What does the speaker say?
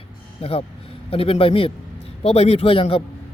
นะครับ อันนี้เป็นใบมีด เพราะใบมีดเพื่อหยังครับ